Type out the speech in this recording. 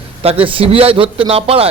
তাকে সিবিআই ধরতে না পারায়।